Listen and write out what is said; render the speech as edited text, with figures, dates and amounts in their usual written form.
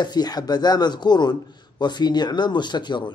في حبذا مذكور وفي نعمة مستتر.